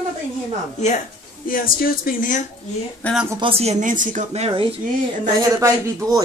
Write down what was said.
Been here, Mum? Yeah, Stuart's been here. Yeah. When Uncle Bossy and Nancy got married, yeah, and they had a baby boy.